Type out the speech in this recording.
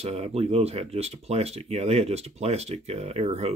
I believe those had just a plastic. Yeah, they had just a plastic air hose.